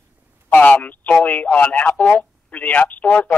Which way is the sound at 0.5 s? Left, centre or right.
Left.